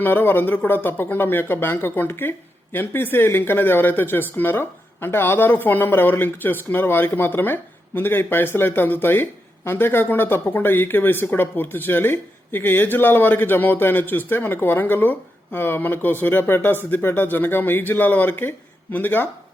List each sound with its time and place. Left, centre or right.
0.0 s speech: left